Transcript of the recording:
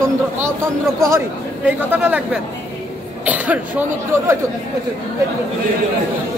অতন্দ্র প্রহরী, এই কথাটা লিখবেন। সমুদ্র।